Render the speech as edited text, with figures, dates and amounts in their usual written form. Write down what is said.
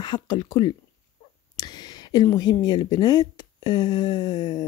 حق الكل. المهم يا البنات.